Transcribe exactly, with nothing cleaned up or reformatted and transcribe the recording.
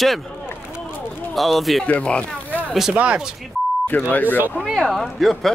Jim, I love you. Good man. We survived. Good right, we are. Come here. You're pissed.